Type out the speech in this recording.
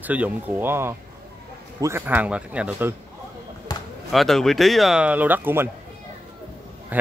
Sử dụng của quý khách hàng và các nhà đầu tư. Từ vị trí lô đất của mình.